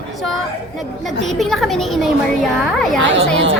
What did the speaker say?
So, nag-taping na kami ni Inay Maria. Ayan, isa yan sa